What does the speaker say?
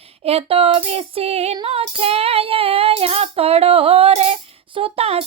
એ તો વીસીનો છે એ આંકડો રે, સુતા.